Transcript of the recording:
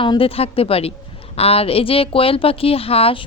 আনন্দে থাকতে পারি। আর এই যে কোয়েল পাখি, হাঁস,